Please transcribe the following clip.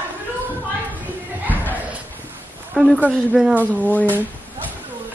En Lucas is binnen aan het rooien.